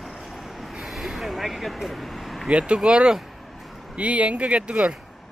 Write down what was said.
ಎತ್ತುಕೋರು ಈ ಎಂಕ್ ಎತ್ತುಕೋರು.